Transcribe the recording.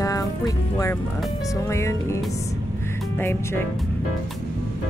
Quick warm up. So ngayon is time check.